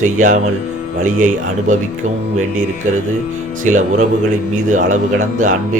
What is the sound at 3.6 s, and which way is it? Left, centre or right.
A man's voice, right.